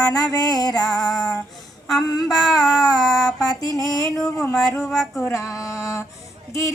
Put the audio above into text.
అనవేరా అంబాపతి నేను మరువకురా.